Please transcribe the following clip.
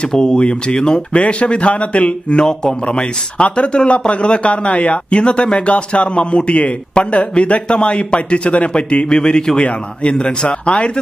പോവുകയും ചെയ്യുന്നു. വേഷവിധാനത്തിൽ no compromise. അത്തരത്തിലുള്ള പ്രകൃതക്കാരനായ ഇന്നത്തെ മെഗാസ്റ്റാർ മമ്മൂട്ടിയെ പണ്ട് വിദഗ്ധമായി പറ്റിച്ചതിനെ പറ്റി വിവരിക്കുകയാണ് ഇന്ദ്രൻസ്.